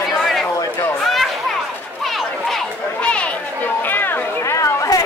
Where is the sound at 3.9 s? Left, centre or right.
Left.